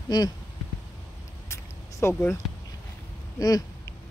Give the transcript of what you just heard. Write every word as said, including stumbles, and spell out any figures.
Mm. So good. Mm.